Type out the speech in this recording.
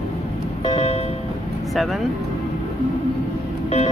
7.